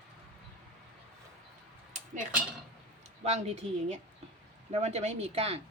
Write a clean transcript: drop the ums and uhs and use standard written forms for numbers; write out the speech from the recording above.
เนี่ยค่ะ ว่างทีๆอย่างเงี้ย แล้วมันจะไม่มีก้าง